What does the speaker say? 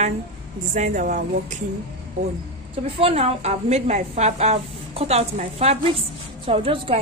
Design that we're working on. So before now, I've cut out my fabrics, so I'll just go.